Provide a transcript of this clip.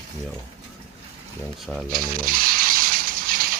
Yo. Yung sala na yan.